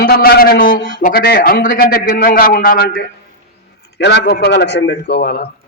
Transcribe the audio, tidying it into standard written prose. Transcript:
అందరిలాగా నేను ఒకటే, అందరికంటే భిన్నంగా ఉండాలంటే ఎలా గొప్పగా లక్ష్యం పెట్టుకోవాలా?